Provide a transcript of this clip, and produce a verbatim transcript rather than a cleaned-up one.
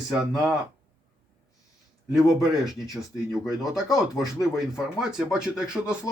На лівобережній частині України. Отака от важлива інформація. Бачите, якщо до